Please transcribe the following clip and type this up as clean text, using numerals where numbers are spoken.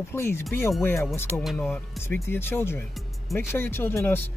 Please be aware of what's going on. Speak to your children. Make sure your children are